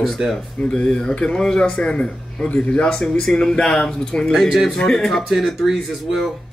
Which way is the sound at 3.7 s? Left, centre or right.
Centre.